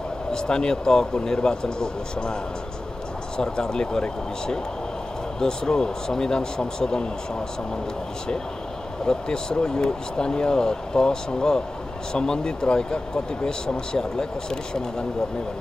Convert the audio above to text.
स्थानीय तहको निर्वाचनको घोषणा सरकारले गरेको विषय, दोस्रो संविधान संशोधनसँग सम्बन्धित विषय र तेस्रो यो स्थानीय तहसँग सम्बन्धित रहेका कतिपय समस्याहरूलाई कसरी समाधान गर्ने भन्ने।